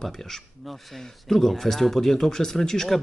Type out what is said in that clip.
Papież. Drugą kwestią podjętą przez Franciszka.